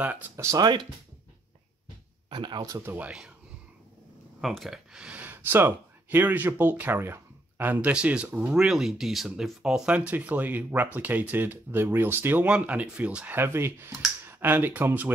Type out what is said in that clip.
That aside and out of the way. Okay, so here is your bolt carrier, and this is really decent. They've authentically replicated the real steel one, and it feels heavy, and it comes with